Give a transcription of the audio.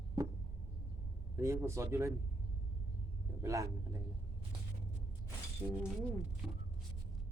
อันนี้ยังสดๆอยู่เลยนี่ เดี๋ยวไปล้างก็ได้แล้ว